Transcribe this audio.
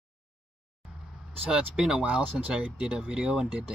So it's been a while since I did a video and did the